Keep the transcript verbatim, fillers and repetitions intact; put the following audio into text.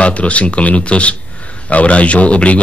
Cuatro o cinco minutos. Ahora yo obligo.